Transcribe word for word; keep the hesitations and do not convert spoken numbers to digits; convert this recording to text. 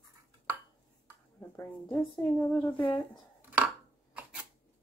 I'm gonna bring this in a little bit.